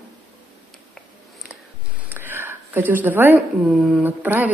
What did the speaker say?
Катюш, давай отправим.